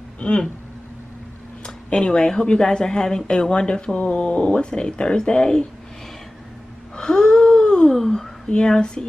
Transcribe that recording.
Anyway, hope you guys are having a wonderful, what's today, Thursday? Whew. Yeah, I'll see.